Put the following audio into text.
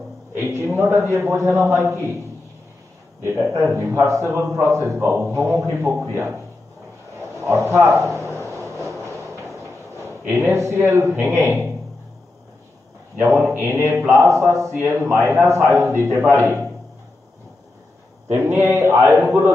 এই চিহ্নটা দিয়ে বোঝানো হয় কি, এটা একটা রিভার্সিবল প্রসেস বা উভমুখী প্রক্রিয়া। অর্থাৎ NaCl ভেঙে যেমন Na plus আর Cl minus ion দিতে পারি, তেমনি এই আয়নগুলো।